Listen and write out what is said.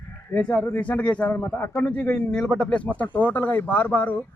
వేశారు, రీసెంట్గా వేశారు అనమాట. అక్కడ నుంచి ఇక ఈ నిలబడ్డ ప్లేస్ మొత్తం టోటల్గా ఈ బారు.